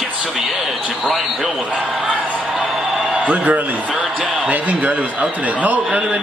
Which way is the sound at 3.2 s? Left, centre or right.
Right.